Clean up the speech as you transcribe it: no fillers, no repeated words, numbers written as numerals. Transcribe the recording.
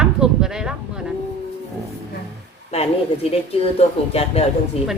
3 ทุ่มก็ได้ลำมื้อนั้น บ้านนี้ก็สิได้จื่อตัว ฮู้จักแล้วจังซี่